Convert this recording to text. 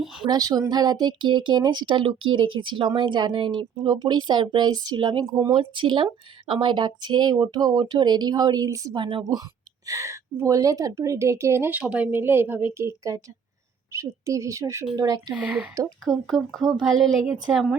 ওরা সন্ধ্যা রাতে কেক এনে সেটা লুকিয়ে রেখেছিল, আমায় জানায়নি। পুরোপুরি সারপ্রাইজ ছিল। আমি ঘুমোচ্ছিলাম, আমায় ডাকছে, এই ওঠো ওঠো, রেডি হও, রিলস বানাবো বলে তারপরে ডেকে এনে সবাই মিলে এইভাবে কেক কাটা। সত্যি ভীষণ সুন্দর একটা মুহূর্ত, খুব খুব খুব ভালো লেগেছে আমার।